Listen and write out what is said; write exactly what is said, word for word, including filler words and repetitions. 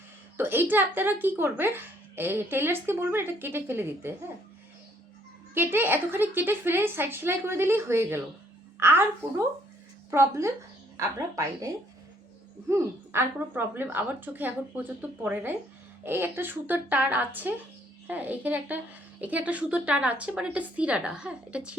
তো এইটা আপনারা কি করবেন, টেলার্সকে বলবেন এটা কেটে ফেলে দিতে। হ্যাঁ, কেটে এতখানি কেটে ফেলে সাইড সেলাই করে দিলেই হয়ে গেল, আর কোনো প্রবলেম আমরা পাই নাই। হুম, আর কোনো প্রবলেম আমার চোখে এখন পর্যন্ত পড়ে নাই। এই একটা সুতোর টান আছে, হ্যাঁ, এখানে একটা এখানে একটা সুতোর টান আছে, মানে এটা সিরাটা, হ্যাঁ, এটা।